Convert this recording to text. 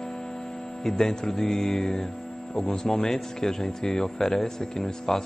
E dentro de alguns momentos que a gente oferece aqui no espaço.